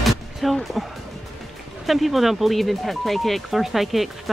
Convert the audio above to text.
So some people don't believe in pet psychics or psychics,